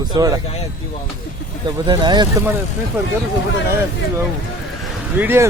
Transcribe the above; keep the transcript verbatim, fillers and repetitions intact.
Soda. તો બધાને અહીંયા જ તમારે પ્રિફર કરું છું, બધાને અહીંયા જ પીવા આવું. વિડીયો.